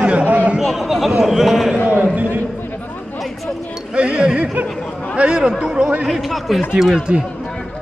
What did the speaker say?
Hei hi hei hi hei hi rawn tung ro hei hi. ULT ULT.